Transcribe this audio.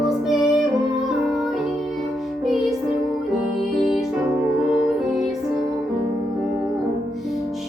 Співає пісню ніжну і сумну.